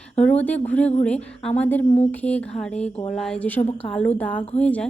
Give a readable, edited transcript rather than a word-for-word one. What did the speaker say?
রোদে ঘুরে ঘুরে আমাদের মুখে, ঘাড়ে, গলায় যেসব কালো দাগ হয়ে যায়।